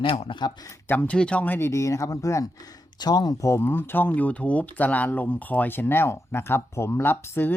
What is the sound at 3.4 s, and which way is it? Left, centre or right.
Speech, left.